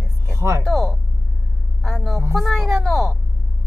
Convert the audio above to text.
ですけど、この間の。